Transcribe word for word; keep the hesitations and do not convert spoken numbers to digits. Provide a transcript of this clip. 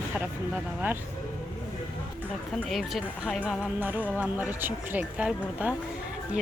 Tarafında da var. Bakın, evcil hayvanları olanlar için kürekler burada.